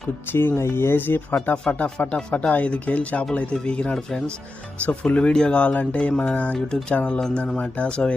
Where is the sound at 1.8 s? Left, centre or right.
Left.